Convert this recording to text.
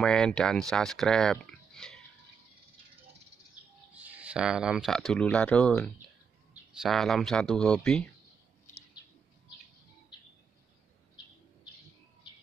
Komen dan subscribe. Salam sak dulur. Salam satu hobi.